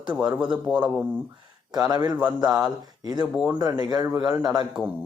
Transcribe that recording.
வருவது போலவும் கனவில் வந்தால் இது போன்ற நிகழ்வுகள் நடக்கும்.